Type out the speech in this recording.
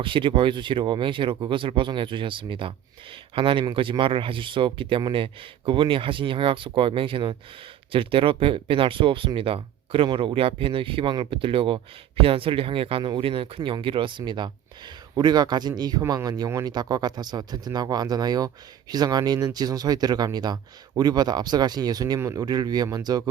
확실히 보여주시려고 맹세로 그것을 보증해 주셨습니다. 하나님은 거짓말을 하실 수 없기 때문에 그분이 하신 약속과 맹세는 절대로 변할 수 없습니다. 그러므로 우리 앞에 있는 희망을 붙들려고 피난처를 향해 가는 우리는 큰 용기를 얻습니다. 우리가 가진 이 희망은 영원히 닭과 같아서 튼튼하고 안전하여 휘장 안에 있는 지성소에 들어갑니다. 우리보다 앞서가신 예수님은 우리를 위해 먼저 그